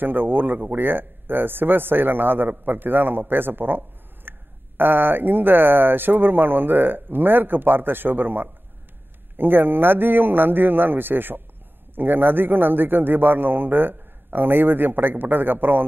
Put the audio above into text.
என்ற ஊரில் இருக்கக்கூடிய சிவசைலநாதர் பற்றி தான் நம்ம பேச போகிறோம். இந்த சிவபெருமான் வந்து மேற்கு பார்த்த சிவபெருமான். இங்கே நதியும் நந்தியும் தான் விசேஷம். இங்கே நதிக்கும் நந்திக்கும் தீபாரணம் உண்டு. அங்கே நைவேத்தியம் படைக்கப்பட்டு அதுக்கப்புறம்.